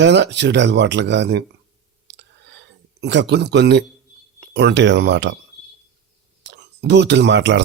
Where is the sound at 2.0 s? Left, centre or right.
Right.